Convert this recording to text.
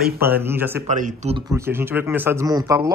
Paninho, já separei tudo, porque a gente vai começar a desmontar.